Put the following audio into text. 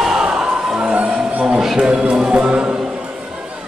Voilà, on enchaîne dans le bain.